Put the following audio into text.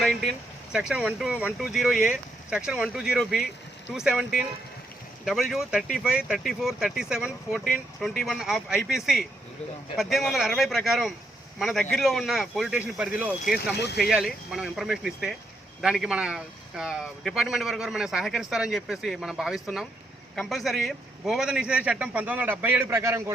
19, section 120A, section 120B, 217 W, 35, 34, 37, 14, 21 of IPC 1860 ప్రకారం మన దగ్గరలో ఉన్న పోలీస్ స్టేషన్ పరిధిలో కేసు నమోదు చేయాలి. మనం ఇన్ఫర్మేషన్ ఇస్తే దానికి మన డిపార్ట్మెంట్ వారు కూడా మనకు సహకరిస్తారని చెప్పేసి మనం భావిస్తున్నాం. కంపల్సరీ గోవధ నిషేధ చట్టం 1977 ప్రకారం కూడా.